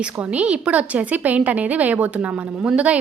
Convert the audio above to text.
తీసుకొని ఇప్పుడు వచ్చేసి పెయింట్ అనేది వేయబోతున్నాం మనము. ముందుగా.